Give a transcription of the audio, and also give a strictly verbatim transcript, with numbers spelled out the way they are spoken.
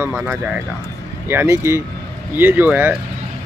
माना जाएगा। यानी कि ये जो है।